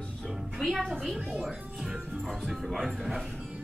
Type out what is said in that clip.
So. What do you have to wait for? Shit, obviously for life to happen.